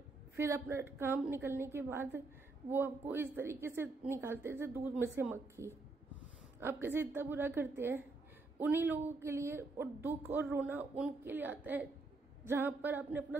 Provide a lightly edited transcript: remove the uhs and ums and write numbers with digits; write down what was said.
फिर अपना काम निकलने के बाद वो आपको इस तरीके से निकालते हैं जैसे दूध में से मक्खी। आप कैसे इतना बुरा करते हैं उन्हीं लोगों के लिए, और दुख और रोना उनके लिए आता है जहाँ पर आपने अपना।